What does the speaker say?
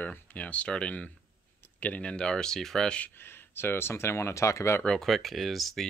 You know, starting getting into RC fresh. So something I want to talk about real quick is the